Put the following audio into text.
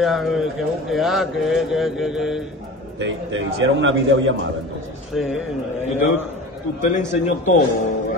Que Te hicieron una videollamada entonces. Sí. Usted le enseñó todo.